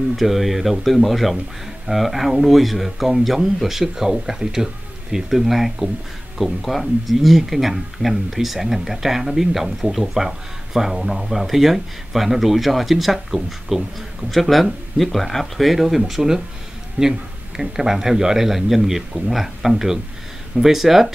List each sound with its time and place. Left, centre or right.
0.1 s speech: centre
17.0 s speech: right
17.6 s speech: centre